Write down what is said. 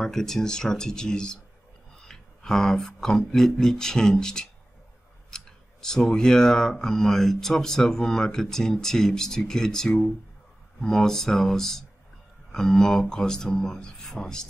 Marketing strategies have completely changed. So here are my top 7 marketing tips to get you more sales and more customers fast.